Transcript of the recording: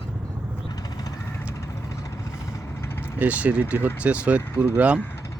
এই সিঁড়িটি হচ্ছে সৈয়দপুর গ্রাম।